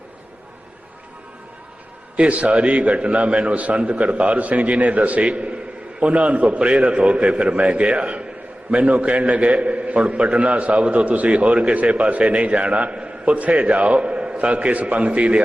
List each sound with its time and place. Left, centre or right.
2.1 s a man's voice: right